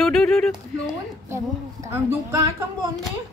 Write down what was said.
ดูดูดูดู ลุ้น อย่าเพิ่ง เอาดูการ์ดข้างบนนี้